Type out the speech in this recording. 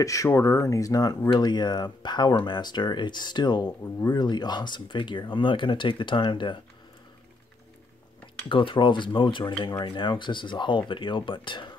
Bit shorter, and he's not really a Powermaster. It's still a really awesome figure. I'm not going to take the time to go through all of his modes or anything right now, because this is a haul video, but